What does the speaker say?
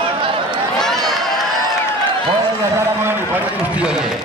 कोई नहीं, बड़ी कुश्ती हुई है।